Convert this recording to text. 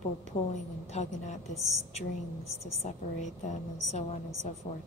Pulling and tugging at the strings to separate them and so on and so forth.